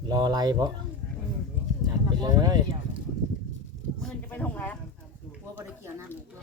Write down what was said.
รออะไรเพราะ จัดไปเลย มื่นจะไปทงไหน หัวบ่ได้เกี่ยวน้ำ